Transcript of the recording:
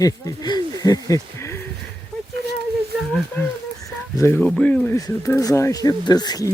Потерялись, загубилися. Загубилися, де захід, де схід.